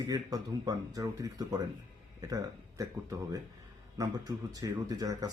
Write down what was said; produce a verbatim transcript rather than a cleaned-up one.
Cigarette বা ধূমপান যারা অতিরিক্ত করেন, এটা ত্যাগ করতে হবে। নাম্বার টু হচ্ছে রোদে যারা কাজ।